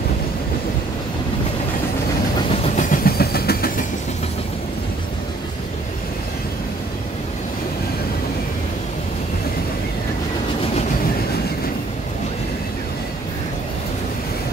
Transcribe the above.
(no speech)